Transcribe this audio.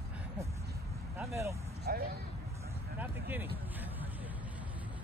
Not middle. Not the Kenny.